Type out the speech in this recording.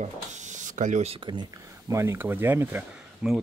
С колесиками маленького диаметра. Мы вот